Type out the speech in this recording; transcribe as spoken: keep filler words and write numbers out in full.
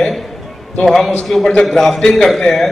तो हम उसके ऊपर जब ग्राफ्टिंग करते हैं।